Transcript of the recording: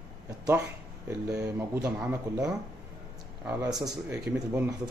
الطحن اللي موجودة معانا كلها على أساس كمية البن اللي حاططها.